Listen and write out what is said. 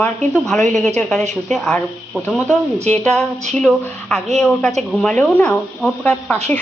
আমার কিন্তু ভালোই লেগেছে ওর কাছে শুতে। আর প্রথমত যেটা ছিল, আগে ওর কাছে ঘুমালেও না ওর পাশে।